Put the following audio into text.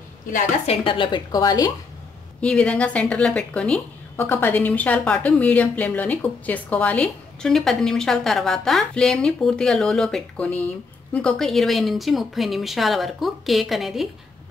ఇలాగా సెంటర్లో పెట్టుకోవాలి. ఈ విధంగా సెంటర్లో పెట్టుకొని ఒక 10 నిమిషాల పాటు మీడియం ఫ్లేమ్లోనే కుక్ చేసుకోవాలి. చూడండి, 10 నిమిషాల తర్వాత ఫ్లేమ్ని పూర్తిగా లోలో పెట్టుకొని ఇంకొక 20 నుంచి 30 నిమిషాల వరకు కేక్ అనేది